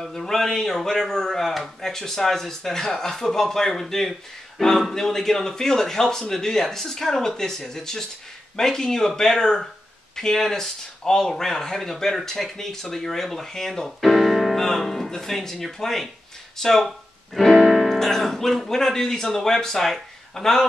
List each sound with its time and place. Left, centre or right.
0.0 s speech: centre